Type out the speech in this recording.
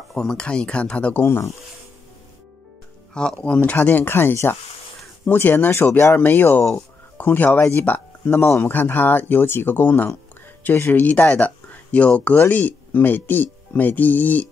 我们看一看它的功能。好，我们插电看一下。目前呢，手边没有空调外机板。那么我们看它有几个功能。这是一代的，有格力、美的、美的一。